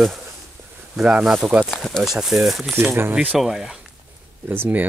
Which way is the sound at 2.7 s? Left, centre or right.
Right.